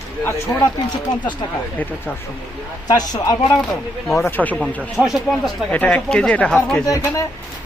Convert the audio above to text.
আর ছোটটা 350 টাকা। এটা 400। 400। আর বড় কত? বড়টা 650। 650 টাকা। এটা 1 কেজি, এটা হাফ কেজি। এখানে।